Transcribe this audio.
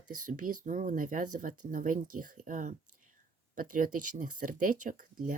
Собі знову нав'язувати новеньких патріотичних сердечок для.